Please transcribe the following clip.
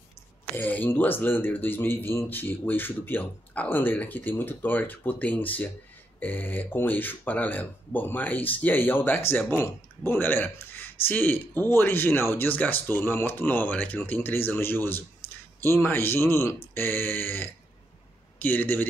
Em duas Lander 2020 o eixo do peão. A Lander, né, que tem muito torque, potência, com eixo paralelo. Bom, mas e aí, Audax é bom? Bom, galera, se o original desgastou numa moto nova, né, que não tem 3 anos de uso, imaginem que ele deveria